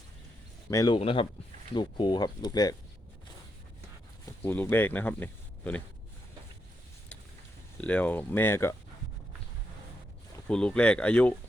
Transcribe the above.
แม่ลูกนะครับ ลูกภูครับ ลูกแรก ลูกภูลูกแรกนะครับนี่ตัวนี้ แล้วแม่ก็ ผู้ลูกแรกอายุ